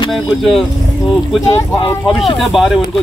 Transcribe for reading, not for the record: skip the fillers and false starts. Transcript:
में कुछ भविष्य के बारे में उनको।